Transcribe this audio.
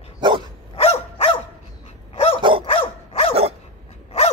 (no speech)